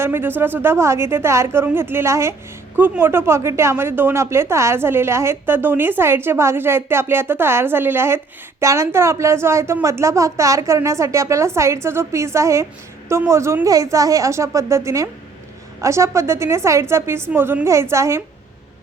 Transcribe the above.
तर मी दुसरासुद्धा भाग इथे तयार करून घेतलेला आहे. खूप मोठं पॉकेट यामध्ये दोन आपले तयार झालेले आहेत. तर दोन्ही साईडचे भाग जे आहेत ते आपले आता तयार झालेले आहेत. त्यानंतर आपल्याला जो आहे तो मधला भाग तयार करण्यासाठी आपल्याला साईडचा जो पीस आहे तो मोजून घ्यायचा आहे. अशा पद्धतीने साईडचा पीस मोजून घ्यायचा आहे.